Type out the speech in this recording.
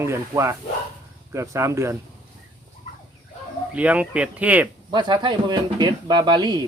เดือนกว่า เกือบ3 เดือน เลี้ยงเป็ดเทพภาษาไทยบ่แม่นเป็ดบาบารี่